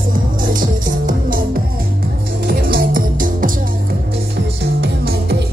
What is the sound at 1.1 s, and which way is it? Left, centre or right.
Music, right.